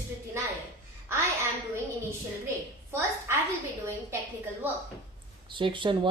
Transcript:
Shruti Nair. I am doing initial grade. First, I will be doing technical work. Section.